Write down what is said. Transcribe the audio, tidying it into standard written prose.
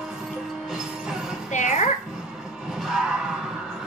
There.